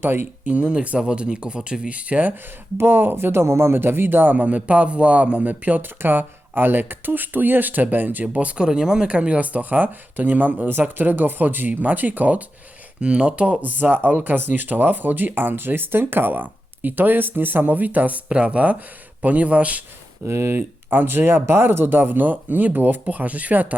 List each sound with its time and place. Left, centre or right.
0.0 s speech: right
0.4 s speech: centre
2.3 s speech: right
20.2 s speech: right